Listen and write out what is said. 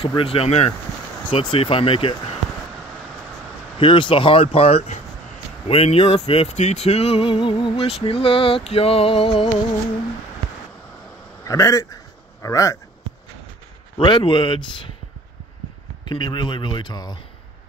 Bridge down there. So let's see if I make it. Here's the hard part. When you're 52, wish me luck, y'all. I made it. All right. Redwoods can be really, really tall.